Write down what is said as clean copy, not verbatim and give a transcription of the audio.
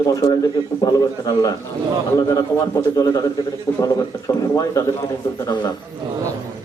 অসহায়দেরকে খুব ভালোবাসতেন আল্লাহ। আল্লাহ যারা তোমার পথে চলে তাদেরকে তিনি খুব ভালোবাসতেন, সবসময় তাদেরকে নিয়ে চলতেন আল্লাহ।